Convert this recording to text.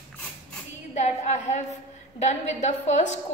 See that I have done with the first